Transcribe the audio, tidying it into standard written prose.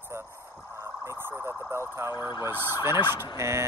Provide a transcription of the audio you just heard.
To make sure that the bell tower was finished.